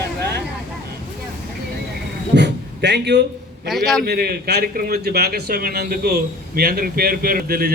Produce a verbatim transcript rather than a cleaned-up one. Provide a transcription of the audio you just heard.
Thank you. మీరు కార్యక్రమం నుంచి భాగస్వామి అయినందుకు మీ అందరికి పేరు పేరు తెలియజేస్తాను.